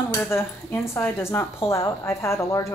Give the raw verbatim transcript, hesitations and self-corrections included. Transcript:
Where the inside does not pull out. I've had a large